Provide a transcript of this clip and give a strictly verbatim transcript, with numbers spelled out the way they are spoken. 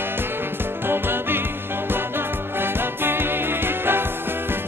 Obladi, oblada, c'est la vida.